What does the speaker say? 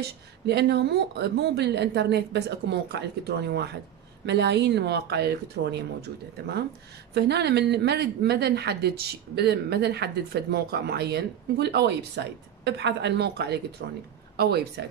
لأنه مو بالإنترنت بس اكو موقع إلكتروني واحد، ملايين المواقع الإلكترونية موجودة، تمام؟ فهنا من ما نحدد فد موقع معين، نقول a website، ابحث عن موقع إلكتروني، a website.